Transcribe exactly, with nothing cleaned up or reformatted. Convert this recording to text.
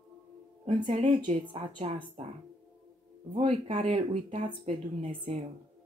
Înțelegeți aceasta, voi care îl uitați pe Dumnezeu.